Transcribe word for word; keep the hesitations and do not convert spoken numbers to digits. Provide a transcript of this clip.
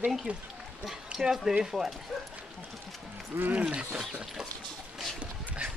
Thank you. Show us the way forward. Mm.